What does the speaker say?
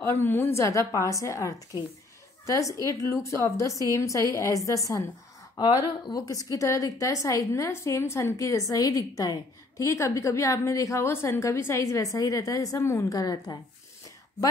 और मून ज़्यादा पास है अर्थ के। Thus it looks of the same size as the sun. और वो किसकी तरह दिखता है साइज में? सेम सन के जैसा ही दिखता है। ठीक है, कभी कभी आपने देखा होगा सन का भी साइज वैसा ही रहता है जैसा मून का रहता है।